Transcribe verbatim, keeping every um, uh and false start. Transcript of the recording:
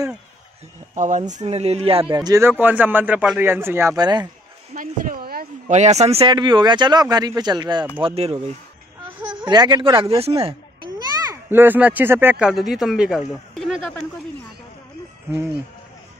अब अंश ने ले लिया बैट। ये तो कौन सा मंत्र पढ़ रही है अंश यहाँ पर है, मंत्र होगा। और यहाँ सनसेट भी हो गया। चलो अब घर ही पे चल रहा है, बहुत देर हो गई। रैकेट को रख दो इसमें, लो इसमें अच्छे से पैक कर दो दी, तुम भी कर दो। इसमें तो अपन को भी नहीं आता है ना। हम्म।